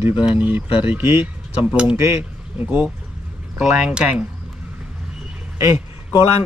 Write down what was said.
Tenan iki bar iki cemplungke engko kelengkeng. Kolang.